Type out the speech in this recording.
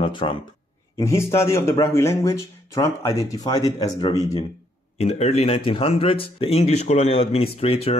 Trump. In his study of the Brahui language, Trump identified it as Dravidian. In the early 1900s, the English colonial administrator